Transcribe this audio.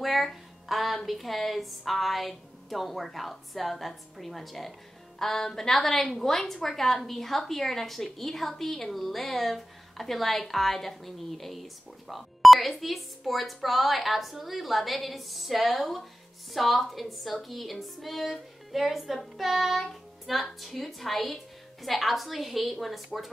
Wear because I don't work out, so that's pretty much it. But now that I'm going to work out and be healthier and actually eat healthy and live, I feel like I definitely need a sports bra. Here is the sports bra. I absolutely love it. It is so soft and silky and smooth. There's the back. It's not too tight because I absolutely hate when a sports